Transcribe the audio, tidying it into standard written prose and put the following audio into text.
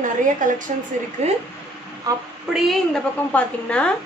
நிறைய கலெக்ஷன்ஸ் இருக்குது. அப்படியே இந்த பக்கம் பார்த்தீங்கன்னா